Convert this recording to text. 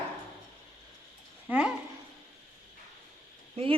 ഏ? നീ.